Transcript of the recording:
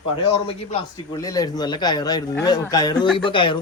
പഴയ ഓർമ്മയ്ക്ക് പ്ലാസ്റ്റിക് വള്ളിയല്ലായിരുന്നു, നല്ല കയറായിരുന്നു. കയറ് നോക്കിയപ്പോ കയറ്.